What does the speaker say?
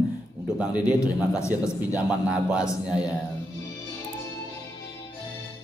Untuk Bang Dede, terima kasih atas pinjaman napasnya ya.